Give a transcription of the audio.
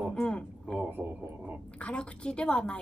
うん。ほうほうほうほう。辛口ではない。